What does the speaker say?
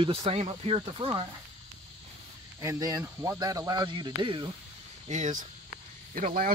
Do the same up here at the front. And then what that allows you to do is it allows